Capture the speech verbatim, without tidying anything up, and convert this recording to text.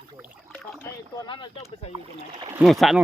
ไอ้ตัวนั้นน่ะเจ้าไปใส่อยู่ตรงไหน นู่นสระนู่น.